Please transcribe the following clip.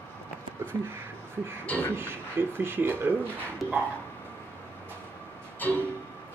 Fish, fish, fish, fishy. Oh.